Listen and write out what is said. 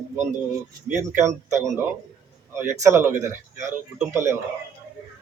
ಒಂದು ನೀರಿನ ಕ್ಯಾನ್ ತಗೊಂಡು ಎಕ್ಸೆಲಲ್ಲಿ ಹೋಗಿದ್ದಾರೆ. ಯಾರು? ಗುಡ್ಡಂಪಲ್ಲಿ ಅವರು.